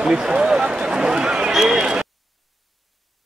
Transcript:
Please.